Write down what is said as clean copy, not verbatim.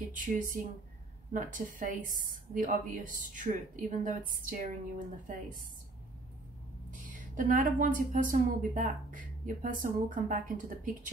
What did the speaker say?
You're choosing not to face the obvious truth, even though it's staring you in the face. The Knight of Wands, your person will be back. Your person will come back into the picture.